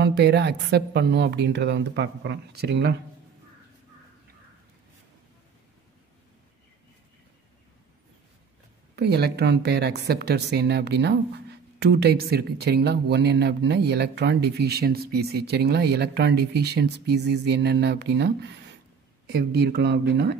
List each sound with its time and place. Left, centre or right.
0.0 s speech: right
8.9 s a woman's voice: right